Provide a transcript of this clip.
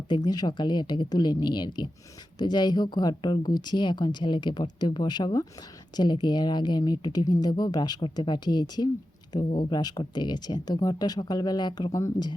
প্রত্যেকদিন সকালে এটাকে তুলে নিই আর কি। তো যাই হোক, ঘরটর গুছিয়ে এখন ছেলেকে পড়তে বসাবো। ছেলেকে এর আগে আমি একটু টিফিন দেবো, ব্রাশ করতে পাঠিয়েছি, তো ও ব্রাশ করতে গেছে। তো ঘরটা সকালবেলা একরকম।